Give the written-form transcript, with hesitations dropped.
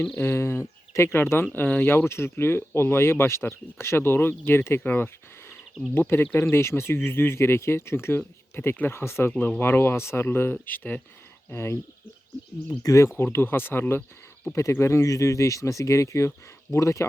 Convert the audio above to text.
Tekrardan yavru çürüklüğü olayı başlar. Kışa doğru geri tekrarlar. Bu peteklerin değişmesi %100 gerekir. Çünkü petekler hastalıklı, varroa hasarlı, işte güve kurdu hasarlı. Bu peteklerin %100 değiştirmesi gerekiyor. Buradaki